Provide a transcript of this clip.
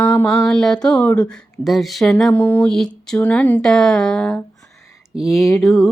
నామాలతోడు దర్శనము ఇచ్చునంట. ఏడు.